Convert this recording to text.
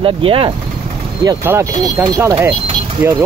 लग गया। ये सड़क कंकड़ है, ये।